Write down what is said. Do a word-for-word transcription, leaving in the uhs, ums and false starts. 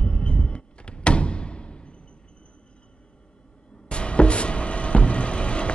(no speech)